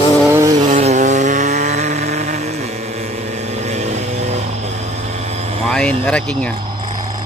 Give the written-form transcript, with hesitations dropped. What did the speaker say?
Main RX-King-nya.